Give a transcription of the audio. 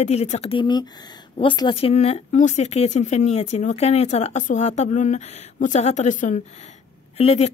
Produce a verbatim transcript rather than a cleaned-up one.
لتقديم وصلة موسيقية فنية، وكان يترأسها طبل متغطرس الذي.